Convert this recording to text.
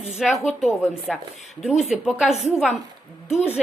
Вже готовимося. Друзі, покажу вам дуже.